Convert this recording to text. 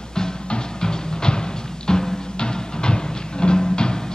(no speech)